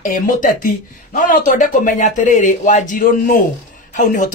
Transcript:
E mũteti. No twende kũmenya atĩrĩrĩ, Wanjirũ nũ? Hau nĩho.